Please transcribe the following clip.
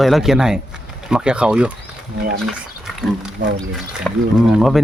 เราเขียนให้ มักจะเข้าอยู่ เมื่อวานนี้เว้าเล่นกันอยู่ ว่าเป็น